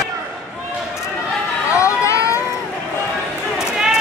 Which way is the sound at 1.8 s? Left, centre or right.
Left.